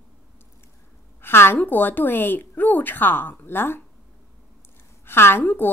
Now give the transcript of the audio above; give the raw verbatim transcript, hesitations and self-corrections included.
韩国队入场了。韩国。